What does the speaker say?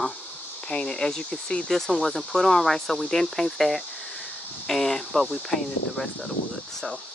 Paint it. As you can see, this one wasn't put on right, so we didn't paint that, but we painted the rest of the wood. So.